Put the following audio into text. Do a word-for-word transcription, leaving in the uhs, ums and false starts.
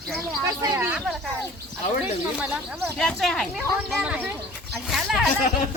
कसं आहे वीर? आवडलं वीर? त्याचं आहे.